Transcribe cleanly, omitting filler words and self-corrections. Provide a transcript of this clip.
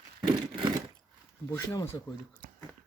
Boşuna masa koyduk.